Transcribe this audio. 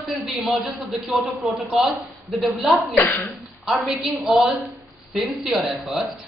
Since the emergence of the Kyoto Protocol, the developed nations are making all sincere efforts.